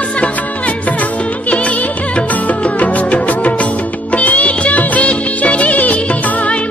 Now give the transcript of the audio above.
സംഗീതമായി. നീ ചുംബിച്ചൊരീ.